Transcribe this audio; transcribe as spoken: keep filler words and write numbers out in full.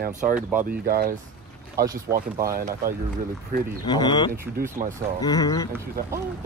I'm sorry to bother you guys. I was just walking by and I thought you were really pretty. I wanted to introduce myself. Mm-hmm. And she was like, oh,